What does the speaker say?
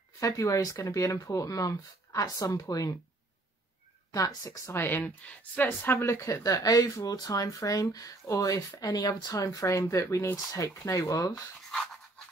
February is going to be an important month at some point. That's exciting. So let's have a look at the overall time frame, or if any other time frame that we need to take note of.